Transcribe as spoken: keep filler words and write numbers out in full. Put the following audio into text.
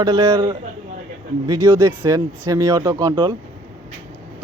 মডেলের ভিডিও দেখছেন, semi auto control.